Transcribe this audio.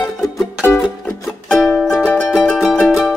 (no speech)